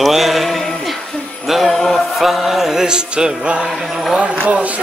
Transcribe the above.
Away. No, what fun it is to ride in a one-horse.